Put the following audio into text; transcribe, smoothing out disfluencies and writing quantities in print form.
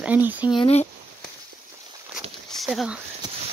Anything in it. So.